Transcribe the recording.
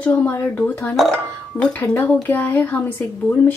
जो हमारा डो था ना वो ठंडा हो गया है। हम इसे एक बोल में